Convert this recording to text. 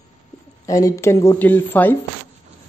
and it can go till 5.